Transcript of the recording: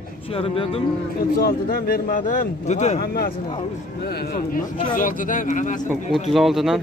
3,5 berdim. 36dan bermadim. Dedi. Hammasini. 36dan hammasi. 36dan.